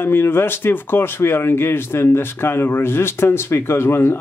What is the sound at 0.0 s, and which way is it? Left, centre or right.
Speech, left.